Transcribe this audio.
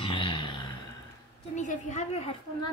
Denise, if you have your headphones on,